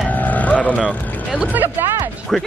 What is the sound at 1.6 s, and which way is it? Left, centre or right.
Speech, right.